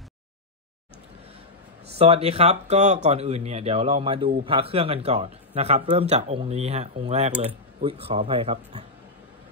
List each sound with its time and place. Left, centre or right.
2.0 s a man's voice: right